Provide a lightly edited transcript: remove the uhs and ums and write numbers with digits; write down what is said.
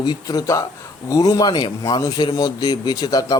পবিত্রতা, গুরু মানে মানুষের মধ্যে বেঁচে থাকা।